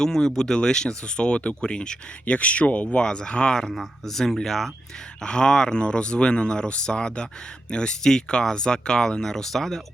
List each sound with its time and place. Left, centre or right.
0.0 s speech: centre